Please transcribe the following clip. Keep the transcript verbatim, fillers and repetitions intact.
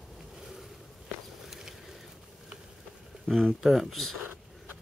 And perhaps.